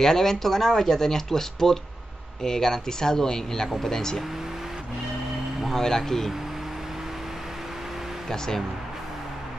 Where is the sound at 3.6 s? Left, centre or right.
Centre.